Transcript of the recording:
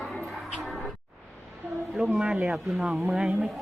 ลงมาแล้วพี่น้องเมื่อยไม่